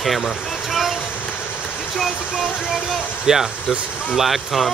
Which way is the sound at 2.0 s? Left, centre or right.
Centre.